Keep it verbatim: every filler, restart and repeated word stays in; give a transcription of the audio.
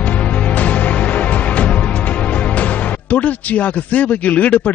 தொடர்ச்சியாக சேவையில் ஈடுபட.